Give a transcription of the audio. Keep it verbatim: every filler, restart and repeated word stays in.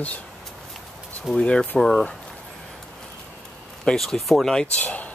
So we'll be there for basically four nights.